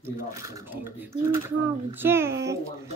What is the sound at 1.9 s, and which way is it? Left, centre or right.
Speech, centre.